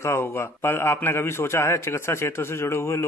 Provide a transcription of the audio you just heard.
होगा, पर आपने कभी सोचा है चिकित्सा क्षेत्र से जुड़े हुए?